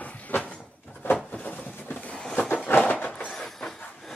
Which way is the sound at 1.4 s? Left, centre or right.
Left.